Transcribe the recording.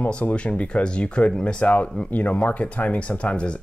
Solution because you could miss out. You know, market timing sometimes is